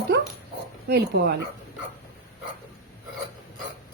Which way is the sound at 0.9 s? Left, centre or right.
Right.